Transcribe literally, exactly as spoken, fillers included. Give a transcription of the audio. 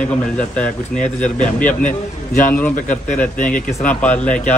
को मिल जाता है। कुछ नए तजर्बे हम भी अपने जानवरों पे करते रहते हैं कि किस तरह पालना है, क्या।